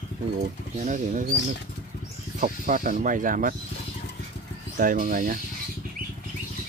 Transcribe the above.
Ui ôi, nó thì nó phộc phát là nó bay ra mất. Đây mọi người nhé.